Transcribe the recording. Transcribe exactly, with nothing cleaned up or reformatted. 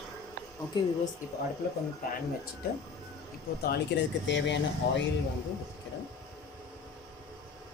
Okay viewers, இப்போ அடுப்பில் கொஞ்சம் பேன் வச்சுட்டு இப்போது தாளிக்கிறதுக்கு தேவையான ஆயில் வந்து ஊற்றிக்கிறேன்.